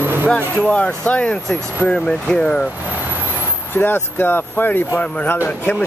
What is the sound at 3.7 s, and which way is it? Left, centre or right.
Speech, left.